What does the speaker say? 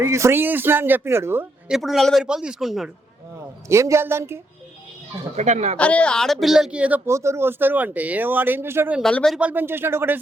Free ఇస్తున్నా అని చెప్పినాడు, ఇప్పుడు 40 రూపాయలు తీసుకుంటున్నాడు. ఏం చేయాలి దానికి? అరే ఆడపిల్లలకి ఏదో పోతారు వస్తారు అంటే వాడు ఏం చేసినాడు, 40 రూపాయలు పెంచేసినాడు ఒకటే.